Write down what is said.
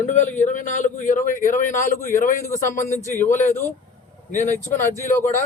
2024, 24, 25కు సంబంధించి ఇవ్వలేదు. నేను ఇచ్చుకున్న అర్జీలో కూడా.